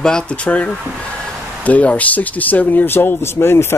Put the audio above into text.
About the trailer, they are 67 years old. This